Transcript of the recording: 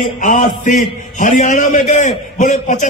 8 seat. Haryana में गए, बोले 50।